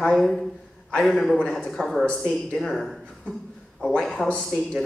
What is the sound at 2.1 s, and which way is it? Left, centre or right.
Speech, centre.